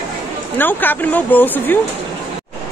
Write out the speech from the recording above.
Não cabe no meu bolso, viu?